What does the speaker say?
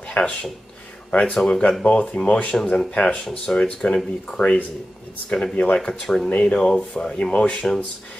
Passion, right? So we've got both emotions and passion. So it's going to be crazy. It's going to be like a tornado of emotions.